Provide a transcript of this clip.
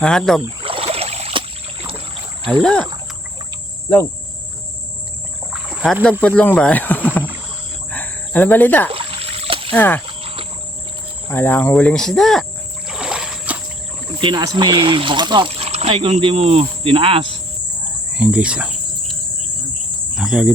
Ah, hotdog. Hala. Long. Hotdog putlong ba? Ano balita? Ah. Wala ang huling isda. Tinaas mo yung bukatok. Ay, kung di mo tinaas. Ayun guys, oh. Nakagid.